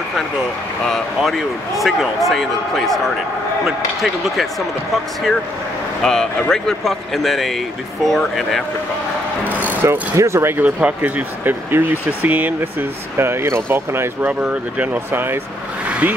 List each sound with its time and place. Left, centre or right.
0.8 s speech: centre
6.0 s speech: centre
9.8 s speech: right
10.6 s speech: centre
15.9 s vehicle: centre